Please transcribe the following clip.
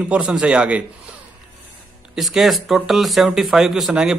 Portion से आगे। इसके टोटल 75 क्वेश्चन आएंगे।